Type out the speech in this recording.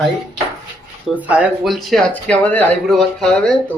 তো সায়ক বলছে আজকে আমাদের আইবুড়ো ভাত খাওয়াবে। তো।